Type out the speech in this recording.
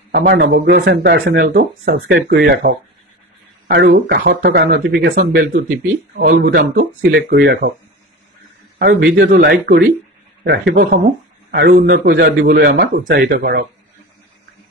আমাৰ নৱগ্ৰহ চেণ্টাৰ চেনেলটো ছাবস্ক্ৰাইব কৰি ৰাখক আৰু কাষত থকা নটিফিকেশ্যন বেলটো টিপি অল বুটামটো চিলেক্ট কৰি ৰাখক আৰু ভিডিঅ'টো লাইক কৰি ৰাশিফলসমূহ আৰু উন্নত পৰ্যায়ত দিবলৈ আমাক উৎসাহিত কৰক।